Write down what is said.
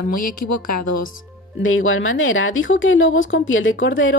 Muy equivocados. De igual manera, dijo que hay lobos con piel de cordero.